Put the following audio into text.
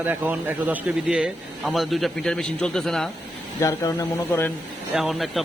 এখন 110 কেবি দিয়ে আমাদের দুইটা প্রিন্টার মেশিন চলতেছে না, যার কারণে মনে করেন এখন একটা।